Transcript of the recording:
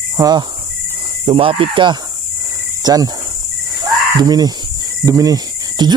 Ha? Lumapit ka. Chan. Dumini. Dumini. Juju.